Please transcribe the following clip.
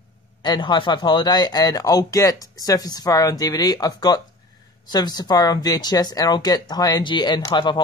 and High Five Holiday, and I'll get Surfing Safari on DVD. I've got Surfing Safari on VHS, and I'll get High Energy and High Five Holiday.